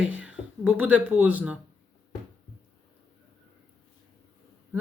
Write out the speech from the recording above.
Бо буде поздно.